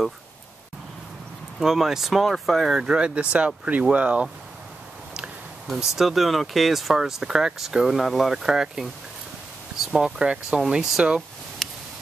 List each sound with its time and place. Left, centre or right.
1.6 s speech: centre
2.8 s speech: centre
5.9 s speech: centre
11.6 s a sound: centre